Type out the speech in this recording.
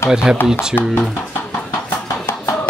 Quite happy to.